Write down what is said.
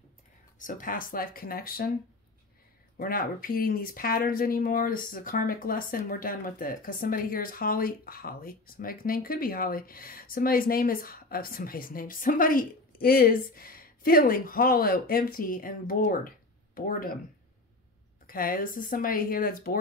So past life connection. We're not repeating these patterns anymore. This is a karmic lesson. We're done with it. Because somebody here is Holly. Holly. Somebody's name could be Holly. Somebody's name is, somebody's name. Somebody is feeling hollow, empty, and bored. Boredom. Okay, this is somebody here that's bored.